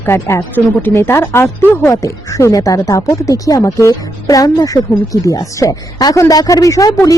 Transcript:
এক চুনোপুঁটি নেতার আত্মীয় হওয়াতে সেই নেতার দাপট দেখিয়ে আমাকে প্রাণনাশের হুমকি দিয়ে আসছে। এখন দেখার বিষয় পুলিশ।